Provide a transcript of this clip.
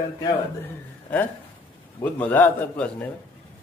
क्या बात है, हैं? बहुत मजा आता है आपको हंसने में।